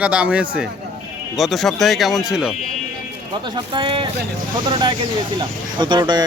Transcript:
দাম হয়েছে। গত সপ্তাহে কেমন ছিল? গত সপ্তাহে 17 টাকা কেজি বেছিলাম। 17 টাকা।